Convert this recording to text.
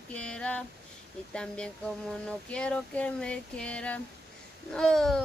Quiera, y también como no quiero que me quiera. No.